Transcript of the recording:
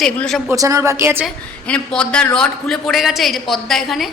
এগুলো সব গোছানোর বাকি আছে। এখানে পর্দার রড খুলে পড়ে গেছে, এই যে পর্দা এখানে।